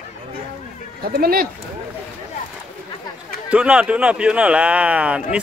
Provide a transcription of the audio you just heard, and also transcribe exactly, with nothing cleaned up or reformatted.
Satu menit. Dukno, dukno, biukno lah. Ini.